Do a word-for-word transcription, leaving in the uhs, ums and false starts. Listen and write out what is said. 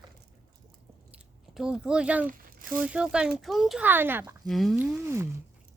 도서관, 도서관 청소하나 봐. 음.